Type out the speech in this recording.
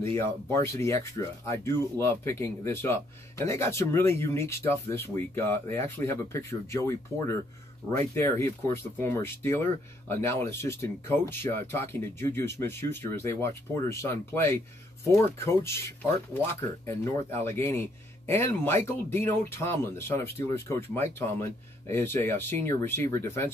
The Varsity Extra. I do love picking this up. And they got some really unique stuff this week. They actually have a picture of Joey Porter right there. He, of course, the former Steeler, now an assistant coach, talking to Juju Smith-Schuster as they watch Porter's son play for Coach Art Walker and North Allegheny. And Michael Dino Tomlin, the son of Steelers coach Mike Tomlin, is a senior receiver defensive.